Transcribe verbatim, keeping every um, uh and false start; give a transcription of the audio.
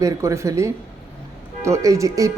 বের করে ফেলি। তো এই যে এই।